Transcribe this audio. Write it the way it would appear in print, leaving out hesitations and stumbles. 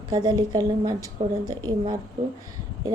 కదలికలను మార్చుకోవడంతో ఈ మార్పు.